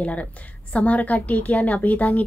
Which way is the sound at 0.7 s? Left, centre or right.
Left.